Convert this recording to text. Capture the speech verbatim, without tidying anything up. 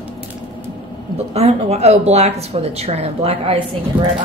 I don't know why. Oh, black is for the trim. Black icing and red.